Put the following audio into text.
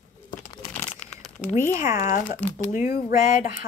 We have blue-red